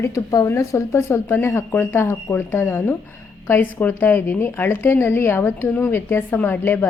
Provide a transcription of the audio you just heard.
ತುಪ್ಪವನ್ನು ಸ್ವಲ್ಪ ಸ್ವಲ್ಪನೇ ಹಾಕ್ಕೊಳ್ತಾ ಹಾಕ್ಕೊಳ್ತಾ ನಾನು ಕಾಯಿಸ್ಕೊಳ್ತಾ ಇದ್ದೀನಿ. ಅಳತೆಯಲ್ಲಿ ಯಾವತ್ತೂ ವ್ಯತ್ಯಾಸ ಮಾಡಲೇಬಾರ್ದು.